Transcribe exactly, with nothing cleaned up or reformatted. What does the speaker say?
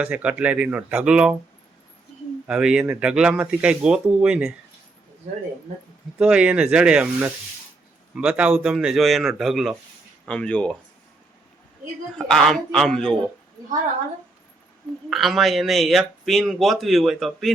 છે કટલેરીનો ઢગલો. હવે એને ઢગલામાંથી કઈ ગોતવું હોય ને તો એને જડે એમ નથી. બતાવું તમને, જો એનો ઢગલો, આમ જુઓ, આમ આમ જુઓ. આમાં એને એક પિન ગોતવી હોય તો પિન.